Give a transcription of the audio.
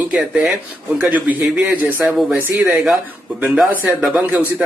कहते हैं। उनका जो बिहेवियर जैसा है वो वैसे ही रहेगा, वो बिंदास है, दबंग है, उसी तरह।